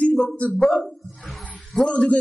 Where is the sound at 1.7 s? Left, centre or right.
Centre.